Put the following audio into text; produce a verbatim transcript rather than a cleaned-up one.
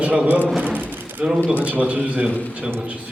맞추라고요? 여러분도 같이 맞춰주세요. 제가 맞출 수.